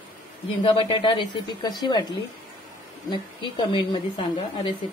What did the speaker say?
झिंगा बटाटा रेसिपी कशी वाटली नक्की कमेंटमध्ये सांगा. रेसिपी.